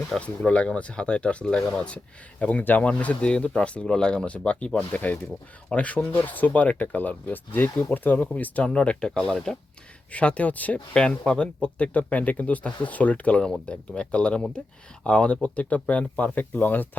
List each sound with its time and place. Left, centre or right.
0.4 s speech: centre
7.5 s speech: left; by 9.6 s centre
10.1 s speech: left